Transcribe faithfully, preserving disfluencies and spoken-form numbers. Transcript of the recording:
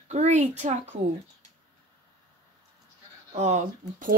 Great tackle. Oh, poor.